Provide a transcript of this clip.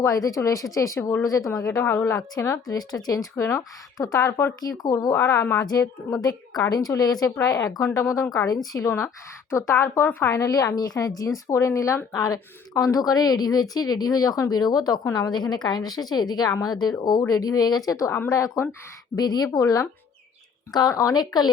বাড়িতে চলে এসেছে, এসে বললো যে তোমাকে এটা ভালো লাগছে না, ড্রেসটা চেঞ্জ করে নাও। তো তারপর কি করব, আর মাঝে মধ্যে কারেন্ট চলে গেছে, প্রায় 1 ঘন্টা মতন কারেন্ট ছিল না। তো তারপর ফাইনালি আমি এখানে জিন্স পরে নিলাম আর অন্ধকারে রেডি হয়েছি। রেডি হয়ে যখন বেরোবো তখন আমাদের এখানে কারেন্ট এসেছে, এদিকে আমাদের ও রেডি হয়ে গেছে। তো আমরা এখন বেরিয়ে পড়লাম, কারণ অনেকটা।